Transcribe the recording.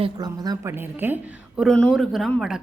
குழம்பு தான் பண்ணியிருக்கேன். ஒரு 100 கிராம்.